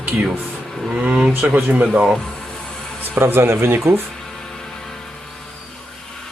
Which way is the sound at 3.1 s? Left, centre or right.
Right.